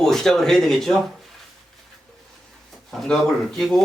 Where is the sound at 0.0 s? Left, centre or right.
Centre.